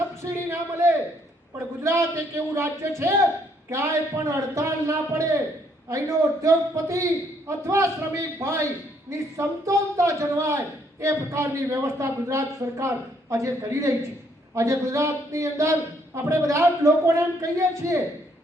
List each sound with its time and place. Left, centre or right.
0.2 s a man's voice: right